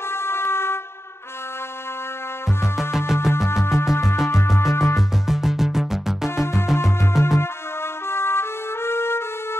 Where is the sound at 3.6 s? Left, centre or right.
Left.